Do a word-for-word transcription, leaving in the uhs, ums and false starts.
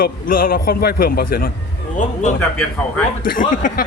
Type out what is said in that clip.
เราเราความไวเพิ่มบ่เสียนนท์ โอ้ ผมจะเปลี่ยนเข่าให้ โอ้